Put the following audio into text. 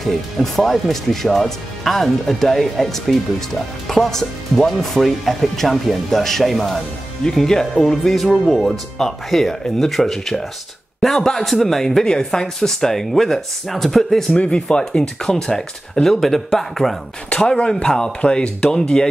And 5 mystery shards and a day XP booster, plus 1 free epic champion, the Shaman. You can get all of these rewards up here in the treasure chest. Now back to the main video, thanks for staying with us. Now to put this movie fight into context, a little bit of background. Tyrone Power plays Don Diego.